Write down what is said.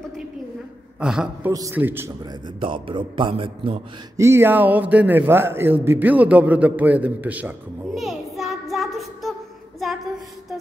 Tri piuna. Aha, slično vrede. Dobro, pametno. I ja ovde ne jel bi bilo dobro da pojedem pešakom ovo? Ne, zato što.